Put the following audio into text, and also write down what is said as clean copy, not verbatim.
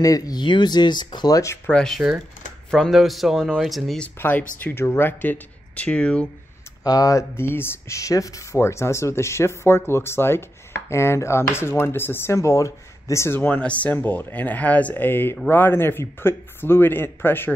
And it uses clutch pressure from those solenoids and these pipes to direct it to these shift forks. Now this is what the shift fork looks like, and this is one disassembled, this is one assembled, and it has a rod in there. If you put fluid in pressure